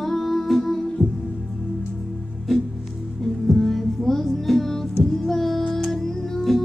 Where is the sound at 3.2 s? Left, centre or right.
Centre.